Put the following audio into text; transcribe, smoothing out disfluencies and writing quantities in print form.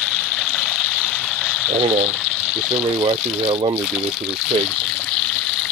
I don't know. Just everybody watches Al Lumney do this with his pigs.